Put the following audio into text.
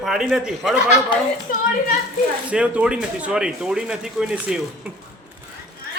ફાડી નથી. ફાડો, ફાડો, ફાડો. સેવ તોડી નથી, સોરી, તોડી નથી કોઈની સેવ.